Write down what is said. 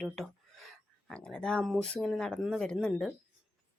കേട്ടോ. അങ്ങനെ ദാ അമ്മൂസ് ഇങ്ങനെ നടന്ന് വരുന്നുണ്ട്.